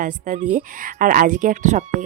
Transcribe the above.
রাস্তা দিয়ে। আর আজকে একটা সবথেকে।